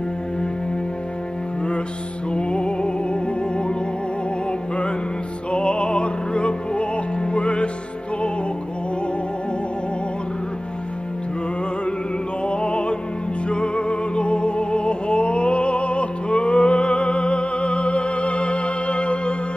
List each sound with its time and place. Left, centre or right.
2.3 s music: left
12.4 s music: left